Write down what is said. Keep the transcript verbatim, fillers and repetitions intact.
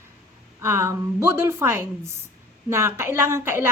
Um, budol finds na kailangan kailangan.